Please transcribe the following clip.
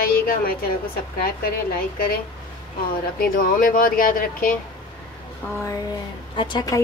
आइएगा, हमारे चैनल को सब्सक्राइब करें, लाइक करें और अपनी दुआओं में बहुत याद रखें। और अच्छा खाइए।